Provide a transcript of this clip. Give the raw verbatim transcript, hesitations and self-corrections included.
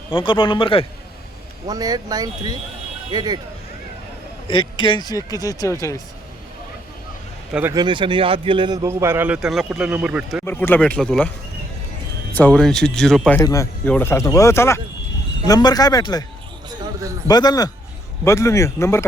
ओंकार भाऊ, नंबर काय? One eight nine three eight eight. एक्क्याऐंशी एक्केचाळीस चव्वेचाळीस. तर आता गणेशाने आत गेलेले, बघू बाहेर आलो, त्यांना कुठला नंबर भेटतोय. नंबर कुठला भेटला तुला? चौऱ्याऐंशी झिरो पाहे ना, एवढा खास नंबर. चला, नंबर काय भेटलाय? बदल ना, बदलून ये. नंबर काय?